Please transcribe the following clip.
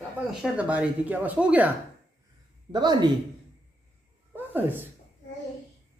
पापा का शर्ट दबा रही थी क्या? बस हो गया, दबा ली बस।